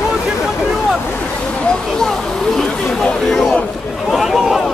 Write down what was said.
Русский патриот!